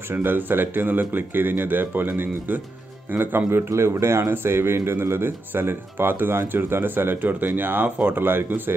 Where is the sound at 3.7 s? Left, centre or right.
Right.